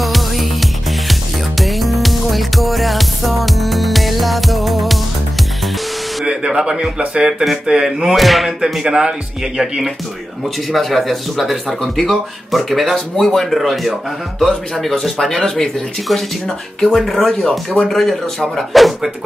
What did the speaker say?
Yo tengo el corazón helado. De verdad, para mí es un placer tenerte nuevamente en mi canal y aquí en mi estudio. Muchísimas gracias, es un placer estar contigo porque me das muy buen rollo. Ajá. Todos mis amigos españoles me dicen, el chico ese chileno, qué buen rollo el Rosamora.